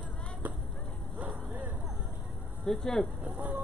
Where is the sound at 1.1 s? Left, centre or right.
Right.